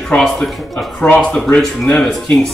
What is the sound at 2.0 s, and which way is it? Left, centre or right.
Speech, centre.